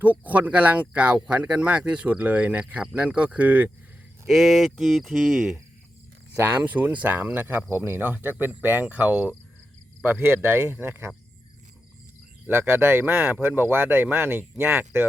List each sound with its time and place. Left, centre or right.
0.0 s speech: right
4.3 s speech: centre
6.3 s speech: right
12.5 s speech: right